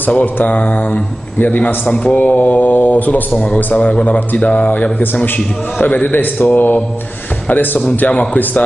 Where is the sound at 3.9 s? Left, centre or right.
Left.